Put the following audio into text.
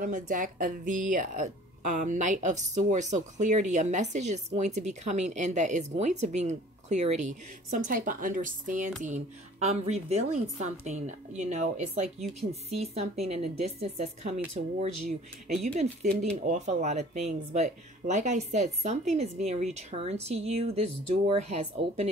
Bottom of deck of the Knight of Swords. So clarity, a message is going to be coming in that is going to bring clarity, some type of understanding, revealing something. You know, it's like you can see something in the distance that's coming towards you, and you've been fending off a lot of things. But like I said, something is being returned to you. This door has opened.